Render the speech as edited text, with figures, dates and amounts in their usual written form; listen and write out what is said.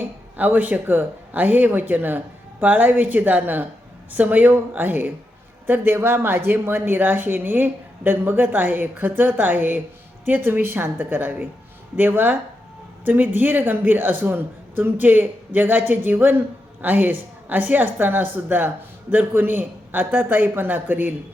आवश्यक आहे वचन, पाळावेची दान समयो आहे. तर देवा, माझे मन निराशेने डगमगत आहे, खचत आहे, ते तुम्ही शांत करावे. देवा, तुम्ही धीर गंभीर असून तुमचे जगाचे जीवन आहेस, असे असतानासुद्धा जर कोणी आताताईपणा करील.